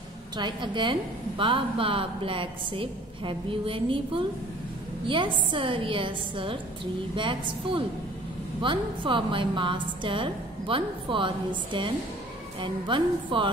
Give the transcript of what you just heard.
Try again. Baa baa black sheep, have you any wool? Yes sir, yes sir, 3 bags full. One for my master, one for his den, and one for